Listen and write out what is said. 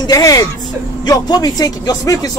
In the head. You're probably taking, you're smoking.